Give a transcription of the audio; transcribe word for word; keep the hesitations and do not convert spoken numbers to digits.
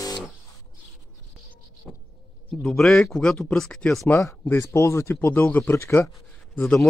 Добре е, когато пръскате асма, да използвате по-дълга пръчка, за да може